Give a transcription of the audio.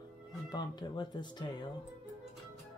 He bumped it with his tail.